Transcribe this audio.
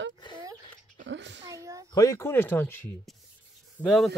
خواهی کونش تان چی؟ بیا.